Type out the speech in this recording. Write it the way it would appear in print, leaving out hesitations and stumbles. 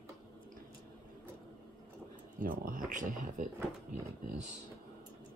You know, I'll actually have it be like this.